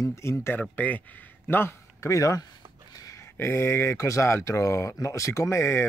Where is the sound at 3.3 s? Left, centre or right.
Left.